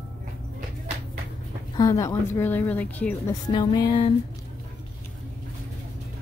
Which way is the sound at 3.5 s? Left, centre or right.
Left.